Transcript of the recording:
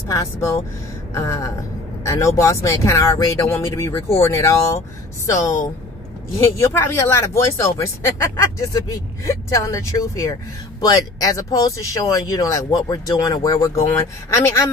Possible. I know Bossman kind of already don't want me to be recording at all, so you'll probably get a lot of voiceovers just to be telling the truth here. But as opposed to showing, you know, like what we're doing and where we're going, I mean, I